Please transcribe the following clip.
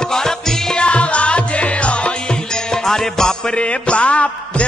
कर पियावा जे आइले। अरे बाप रे बाप।